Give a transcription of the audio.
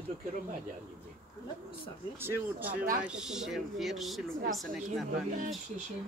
Do kierowania nimi. Czy uczyłaś się wierszy lub piosenek na pamięć?